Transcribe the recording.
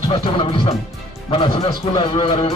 First మనం పిలుస్తాం. మన సీనియర్ స్కూల్లో ఈవో గారు.